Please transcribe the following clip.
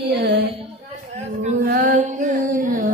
Kurang.